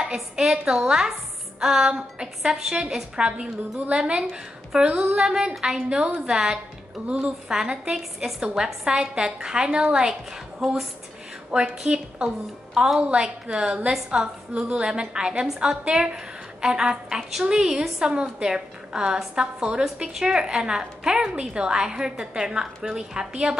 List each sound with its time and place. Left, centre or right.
0.0 s a woman's voice: centre
10.6 s speech: centre
11.8 s a woman's voice: centre